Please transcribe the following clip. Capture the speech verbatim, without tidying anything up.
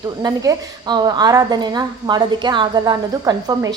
ನನಗೆ ಆರಾಧನೆನ ಮಾಡೋದಕ್ಕೆ ಆಗಲ್ಲ ಅನ್ನೋದು ಕನ್ಫರ್ಮೇಷನ್.